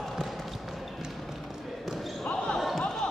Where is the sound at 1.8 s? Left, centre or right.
Centre.